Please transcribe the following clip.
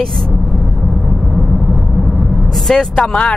Sexta marcha.